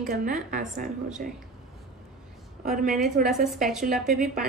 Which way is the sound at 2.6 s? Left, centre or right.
Right.